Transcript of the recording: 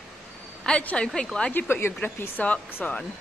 Actually, I'm quite glad you've got your grippy socks on.